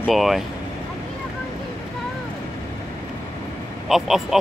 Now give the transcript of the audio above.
Boy. Off, off, off.